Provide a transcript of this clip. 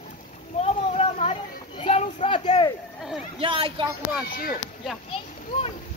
Mamă, ăla mare! Salut, frate! Ia, hai că acum și eu. Ia. Ești bun!